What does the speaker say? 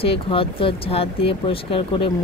ঘর দর ঝাড় দিয়ে পরিষ্কার করে।